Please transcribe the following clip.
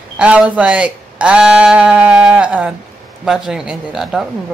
And I was like, my dream ended. I don't remember.